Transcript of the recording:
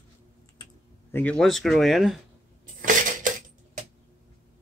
Then get one screw in.